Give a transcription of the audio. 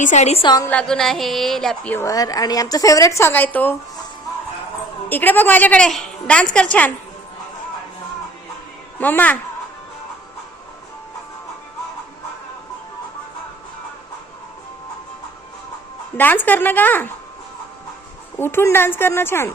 Sari song लागून आहे लॅपीवर आणि आमचं फेवरेट सॉन्ग आहे तो. इकडे बघ माझ्याकडे, डान्स कर छान मम्मा. डान्स कर ना का, उठून डान्स कर ना छान.